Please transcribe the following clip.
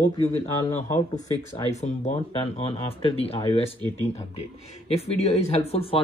Hope you will all know how to fix iPhone won't turn on after the iOS 18 update. If video is helpful for